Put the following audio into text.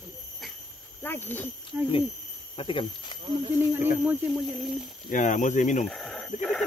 Lagi. Lagi. Nih, matikan. Moji nengok, nengok, Moji, Moji minum. Ya, Moji minum. Dekat-dekat.